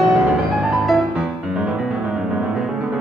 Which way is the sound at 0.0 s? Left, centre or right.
Centre.